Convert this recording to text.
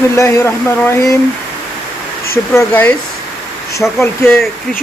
বিসমিল্লাহির রহমানির রহিম। সুপ্রিয় গাইস, সকলকে কৃষি।